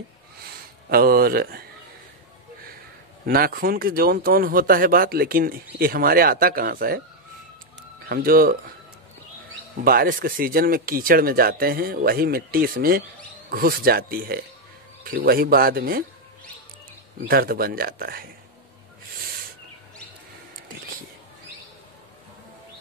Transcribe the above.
और नाखून के जोन तोन होता है बात, लेकिन ये हमारे आता कहाँ से है? हम जो बारिश के सीजन में कीचड़ में जाते हैं वही मिट्टी इसमें घुस जाती है, फिर वही बाद में दर्द बन जाता है। देखिए।